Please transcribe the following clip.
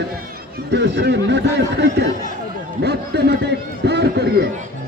যে সে motor cycle মধ্য মাঠে দাঁড় করিয়ে।